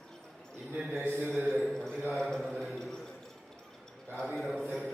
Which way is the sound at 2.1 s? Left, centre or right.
Centre.